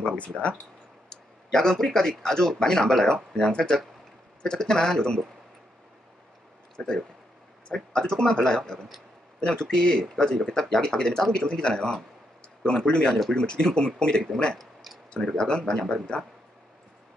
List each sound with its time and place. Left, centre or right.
0.4 s speech: centre
6.8 s speech: centre
14.6 s a sound: centre
15.3 s speech: centre